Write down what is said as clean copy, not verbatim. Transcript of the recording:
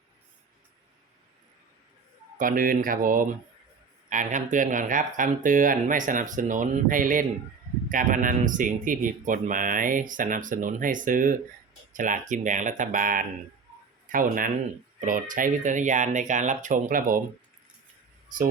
ก่อนอื่นครับผม อ่านคำเตือนก่อนครับคำเตือนไม่สนับสนุนให้เล่นการพนันสิ่งที่ผิดกฎหมาย สนับสนุนให้ซื้อ ฉลากกินแบ่งรัฐบาล เท่านั้นโปรดใช้วิจารณญาณในการรับชมครับผม